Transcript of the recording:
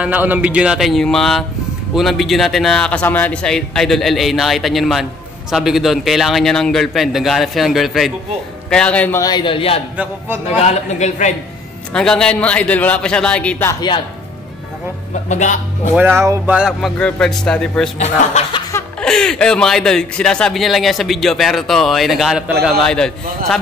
Naunang video natin, yung mga unang video natin na kasama natin sa Idol LA, nakita niyo naman. Sabi ko doon, kailangan niya ng girlfriend, naghahanap siya ng girlfriend. Kaya ngayon mga idol, yan. Naghahanap ng girlfriend. Hanggang ngayon mga idol, wala pa siya nakikita. Yan. Wala akong balak mag-girlfriend, study first muna ako. Ayun mga idol, sinasabi niya lang yan sa video, pero to ay naghahanap talaga mga idol. Sabi